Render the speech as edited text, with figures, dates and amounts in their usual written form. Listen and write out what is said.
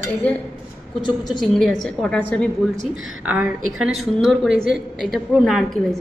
এই যে কুচো কুচো চিংড়ি আছে, কটা আছে আমি বলছি। আর এখানে সুন্দর করে যে এটা পুরো নারকেল, এই যে।